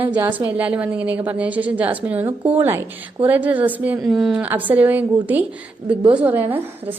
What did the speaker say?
Jasmine എല്ലാവരും വന്ന് ഇങ്ങനെയൊക്കെ പറഞ്ഞതിന് ശേഷം ജാസ്മിൻ ഒന്ന് കൂളായിട്ട് റസ്മിൻ അപ്സരയും കൂട്ടി ബിഗ് ബോസ് പറയാണ്.